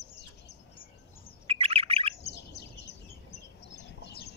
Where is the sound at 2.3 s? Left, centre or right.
Left.